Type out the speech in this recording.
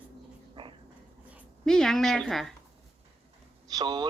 มีหยังแน่ค่ะ 0